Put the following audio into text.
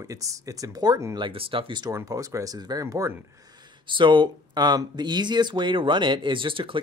It's important, like the stuff you store in Postgres is very important. So the easiest way to run it is just to click